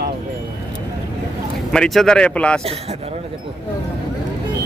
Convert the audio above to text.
మరి ఇచ్చే ధర చెప్పు లాస్ట్.